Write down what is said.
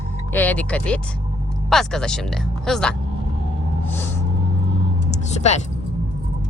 Yaya dikkat et. Bas gaza şimdi. Hızlan. Süper.